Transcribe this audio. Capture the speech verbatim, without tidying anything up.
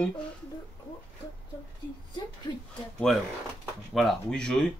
un, deux, trois, quatre, cinq, six, sept, huit. Ouais, voilà, huit jeux.